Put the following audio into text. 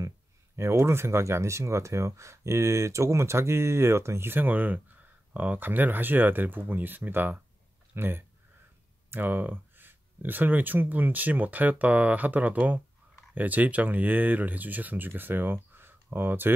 예, 옳은 생각이 아니신 것 같아요. 이 조금은 자기의 어떤 희생을 감내를 하셔야 될 부분이 있습니다. 네. 설명이 충분치 못하였다 하더라도 예, 제 입장을 이해를 해주셨으면 좋겠어요. 저희